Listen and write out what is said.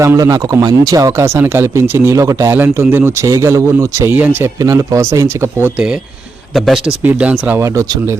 నాకు ఒక మంచి అవకాశాన్ని కల్పించి, నీలో ఒక టాలెంట్ ఉంది, నువ్వు చేయగలవు, నువ్వు చెయ్యి అని చెప్పి నన్ను ప్రోత్సహించకపోతే the best speed dancer award వచ్చి ఉండేది.